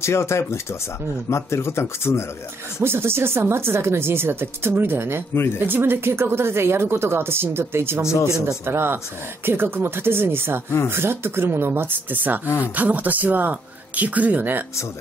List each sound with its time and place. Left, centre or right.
0.0 s speech: left
2.8 s speech: right
5.3 s speech: left
5.7 s speech: right
12.4 s speech: left
12.7 s speech: right